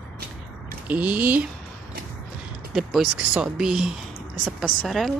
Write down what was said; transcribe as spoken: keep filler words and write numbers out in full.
E depois que sobe essa passarela,